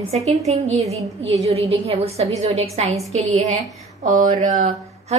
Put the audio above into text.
second thing, ये जो reading है वो सभी ज़ोडिएक साइंस के लिए है और हर